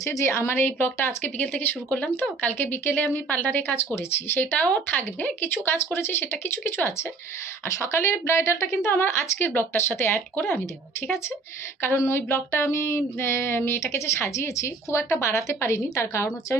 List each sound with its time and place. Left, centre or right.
0.0 s speech: left
0.3 s speech: left
11.8 s speech: left